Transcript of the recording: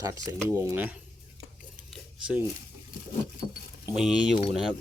ทัศน์เสนีวงศ์นะ ซึ่ง มีอยู่นะครับ